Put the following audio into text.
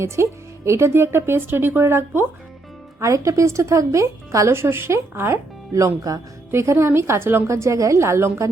নিয়েছি। এইটা দিয়ে একটা পেস্ট রেডি করে রাখবো। আরেকটা পেস্টে থাকবে কালো সর্ষে আর লঙ্কা। তো এখানে আমি কাঁচা লঙ্কার জায়গায় লাল লঙ্কা।